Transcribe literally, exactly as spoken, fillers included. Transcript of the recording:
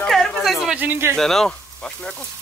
Não quero pisar em cima de ninguém. Não é não? Acho que não é conseguir.